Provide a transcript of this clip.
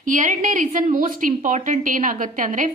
ಎರಡನೇ reason most important ಏನಾಗುತ್ತೆ ಅಂದ್ರೆ,